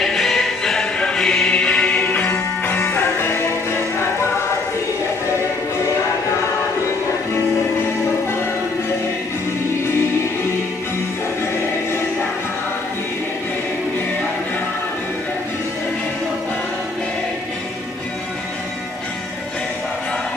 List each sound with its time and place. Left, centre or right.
0.0 s music: centre; by 4.3 s left